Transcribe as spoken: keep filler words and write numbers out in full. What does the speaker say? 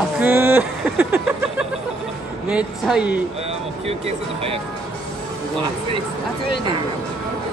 楽。めっちゃいい。いや、もう休憩するの早いですね。すごい。暑い暑いね。